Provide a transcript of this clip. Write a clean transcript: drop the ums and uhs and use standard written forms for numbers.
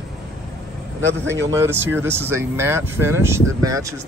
Another thing you'll notice here, this is a matte finish that matches